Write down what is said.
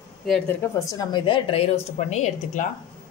இதை எடுத்துருக்கேன். ஃபஸ்ட்டு நம்ம இதை ட்ரை ரோஸ்ட் பண்ணி எடுத்துக்கலாம்.